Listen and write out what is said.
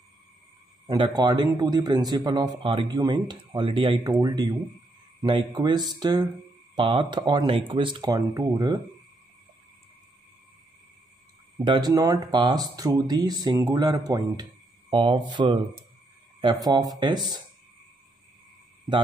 And according to the principle of argument, already I told you, Nyquist path or Nyquist contour does not pass through the singular point of f of s.